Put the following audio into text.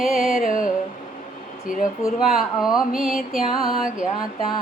ચીરપુરવા અમે ત્યાં ગયા તા.